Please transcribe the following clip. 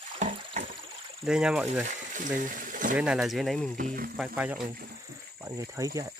Đây nha mọi người, bên dưới này là dưới nãy mình đi quay quay cho mọi người thấy chưa?